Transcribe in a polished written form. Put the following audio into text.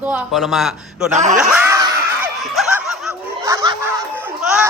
ตัว ปรมาโดดน้ำเลย